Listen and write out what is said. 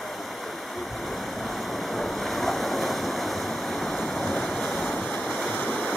(no speech)